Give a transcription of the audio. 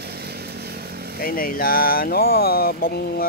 Cây này là nó bông.